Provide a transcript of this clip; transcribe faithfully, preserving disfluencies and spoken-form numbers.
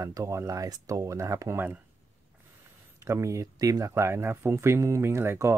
ตัว online store นะครับของมัน ก็มีธีมหลากหลายนะครับ ฟุ้งฟิ้งมุ้งมิ้งอะไรก็